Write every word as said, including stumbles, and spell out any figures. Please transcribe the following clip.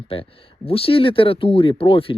П. В усій літературі профіль.